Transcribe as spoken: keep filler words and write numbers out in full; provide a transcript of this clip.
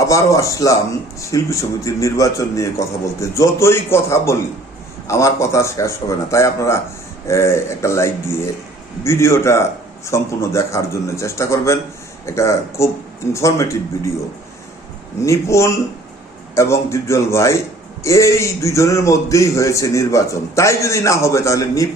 আবারও আসলাম শিল্পী সমিতির নির্বাচন নিয়ে কথা বলতে। যতই কথা বলি আমার কথা শেষ হবে না, তাই আপনারা একটা লাইক দিয়ে ভিডিওটা সম্পূর্ণ দেখার জন্য চেষ্টা করবেন। একটা খুব ইনফরমেটিভ ভিডিও। নিপুণ এবং ডিপজল ভাই, এই দুজনের মধ্যেই হয়েছে নির্বাচন। তাই যদি না হবে তাহলে নিপুণ।